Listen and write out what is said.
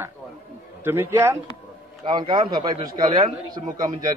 Demikian kawan-kawan, Bapak Ibu sekalian, semoga menjadi